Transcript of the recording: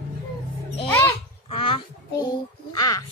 E, A, U, A.